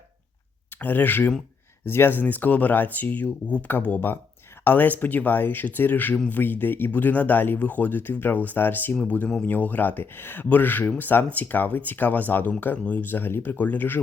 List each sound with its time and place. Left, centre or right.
0.8 s speech: left